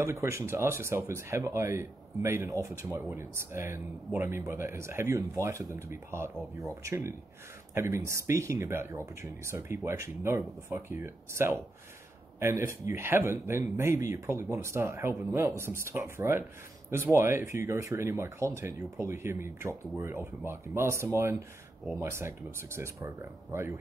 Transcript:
Other question to ask yourself is, have I made an offer to my audience? And what I mean by that is, have you invited them to be part of your opportunity? Have you been speaking about your opportunity so people actually know what the fuck you sell? And if you haven't, then maybe you probably want to start helping them out with some stuff, right? This is why if you go through any of my content, you'll probably hear me drop the word Ultimate Marketing Mastermind or my Sanctum of Success program, right? You'll